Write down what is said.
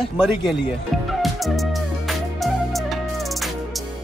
मरी के लिए।